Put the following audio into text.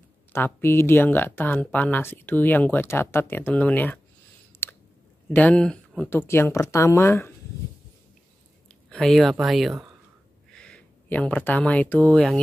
tapi dia nggak tahan panas. Itu yang gua catat ya teman-teman ya. Dan untuk yang pertama, hayo apa hayo? Yang pertama itu yang